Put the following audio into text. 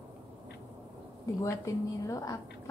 Dibuatin Milo apa?